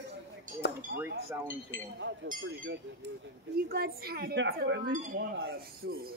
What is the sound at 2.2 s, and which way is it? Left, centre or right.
Speech, right.